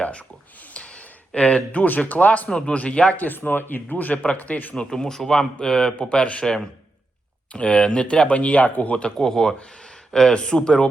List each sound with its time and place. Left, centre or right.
0.0 s speech: left
0.7 s a sound: left
2.0 s speech: left
2.5 s speech: centre
2.7 s speech: left
3.2 s speech: left
4.9 s speech: centre
7.5 s speech: left
8.3 s speech: left
9.1 s a man's voice: centre
10.3 s speech: left